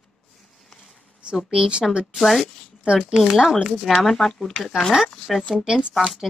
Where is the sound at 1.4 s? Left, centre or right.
Right.